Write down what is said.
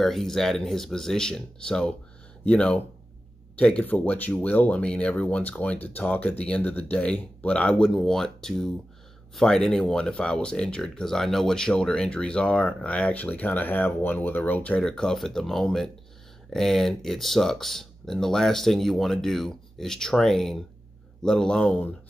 He's at in his position. So, you know, take it for what you will. I mean, everyone's going to talk at the end of the day, but I wouldn't want to fight anyone if I was injured because I know what shoulder injuries are. I actually kind of have one with a rotator cuff at the moment, and it sucks. And the last thing you want to do is train, let alone